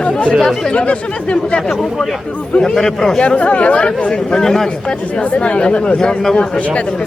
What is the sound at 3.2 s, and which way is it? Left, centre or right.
Speech, left.